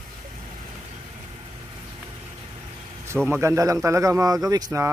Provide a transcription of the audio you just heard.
So maganda lang talaga mga gawiks na